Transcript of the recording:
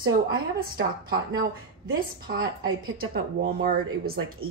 So I have a stock pot. Now, this pot I picked up at Walmart. It was like